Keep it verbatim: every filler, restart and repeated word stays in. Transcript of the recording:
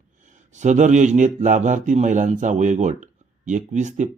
सदर योजनेत लाभार्थी महिलांचा वयोगट एकवीस ते.